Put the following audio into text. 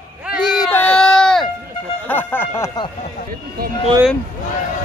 Liebe! Kommen.